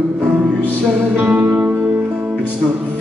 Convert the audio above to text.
Now you said it's not.